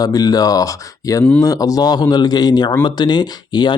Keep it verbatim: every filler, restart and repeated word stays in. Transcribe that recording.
ബില്ലാഹ് എന്ന് അള്ളാഹു നൽകിയ ഈ നിഅമത്തിന്, ഈ.